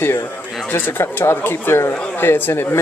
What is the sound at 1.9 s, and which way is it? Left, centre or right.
Speech, left.